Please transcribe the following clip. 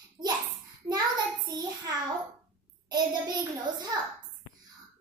Yes, now let's see how the big nose helps.